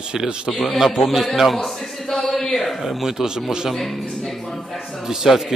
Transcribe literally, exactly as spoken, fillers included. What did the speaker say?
Лет, чтобы напомнить нам, мы тоже можем десятки.